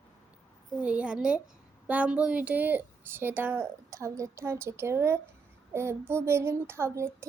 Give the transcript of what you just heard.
Yani ben bu videoyu tabletten çekiyorum ve bu benim tablette.